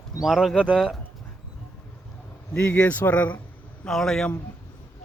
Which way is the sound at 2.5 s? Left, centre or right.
Left.